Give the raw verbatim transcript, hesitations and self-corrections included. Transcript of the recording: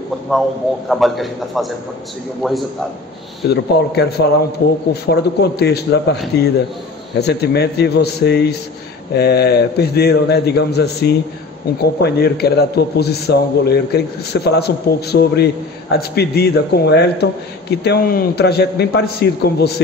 Continuar um bom trabalho que a gente está fazendo para conseguir um bom resultado. Pedro Paulo, quero falar um pouco fora do contexto da partida. Recentemente vocês é, perderam, né, digamos assim, um companheiro que era da tua posição, goleiro. Queria que você falasse um pouco sobre a despedida com o Wellington, que tem um trajeto bem parecido com você.